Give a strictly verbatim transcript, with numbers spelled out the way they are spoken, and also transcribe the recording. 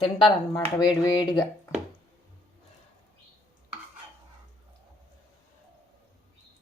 తింటారనమాట వేడి వేడిగా.